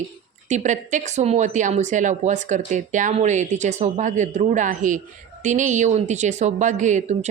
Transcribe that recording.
ती प्रत्येक सोमवती अमावस्येला उपवास करते, त्यामुळे तिचे सौभाग्य दृढ आहे. तिने येऊन तिचे सौभाग्य तुमच्या.